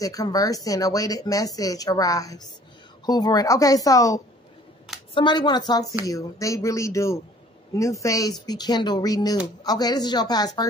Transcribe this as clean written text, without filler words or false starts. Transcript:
Conversing, awaited message arrives. Hoovering. Okay, so somebody want to talk to you. They really do. New phase, rekindle, renew. Okay, this is your past person.